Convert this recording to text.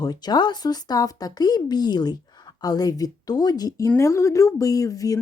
Часу став такий білий, але відтоді і не любив він.